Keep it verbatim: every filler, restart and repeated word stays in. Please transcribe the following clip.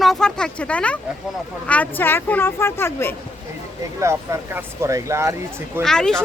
Offer থাকছে, তাই না? এখন অফার। আচ্ছা, এখন অফার থাকবে। এগুলা আপনার কাজ করা, এগুলা আরি সিকোয়েন্স। আরি।